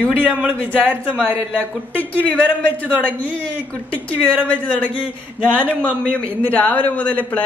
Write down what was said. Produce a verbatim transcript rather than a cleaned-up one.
ഇവിടെ നമ്മൾ വിചാരിച്ച മാതിരിയല്ല, കുട്ടിക്ക് വിവരം വെച്ച് തുടങ്ങി, കുട്ടിക്ക് വിവരം വെച്ച് തുടങ്ങി. ഞാനും മമ്മിയും ഇന്ന് രാവിലെ മുതൽ പ്ലാൻ.